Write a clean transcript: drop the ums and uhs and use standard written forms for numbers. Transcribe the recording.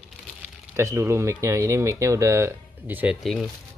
Tes dulu mic-nya. Ini mic-nya udah disetting.